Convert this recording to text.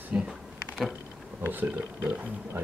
I'll say that the